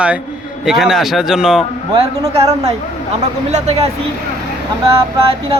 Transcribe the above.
এখানে আসার জন্য ভয়ের কোনো কারণ নাই। আমরা কুমিল্লা থেকে আসি, আমরা প্রায় 3000।